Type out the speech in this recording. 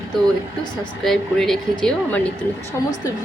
তো একটু সাবস্ক্রাইব করে রেখে যেও আমার নিত্য নতুন সমস্ত।